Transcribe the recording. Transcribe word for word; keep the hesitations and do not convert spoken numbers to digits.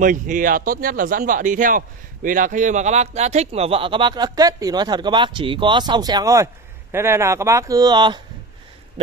Mình thì tốt nhất là dẫn vợ đi theo, vì là khi mà các bác đã thích mà vợ các bác đã kết thì nói thật các bác chỉ có xong xẻng thôi. Thế nên là các bác cứ.